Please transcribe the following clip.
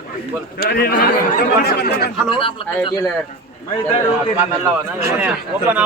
Hello.